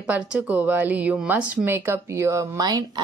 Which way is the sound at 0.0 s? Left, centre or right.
Centre.